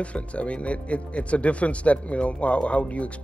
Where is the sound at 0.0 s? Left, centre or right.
Left.